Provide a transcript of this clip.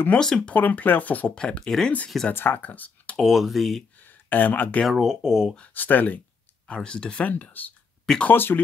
The most important player for Pep, it ain't his attackers or the Aguero or Sterling, are his defenders. Because you